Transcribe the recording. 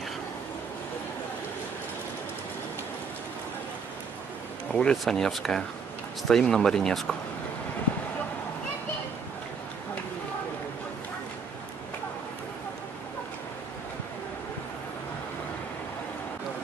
Улица Невская. Стоим на Маринеску.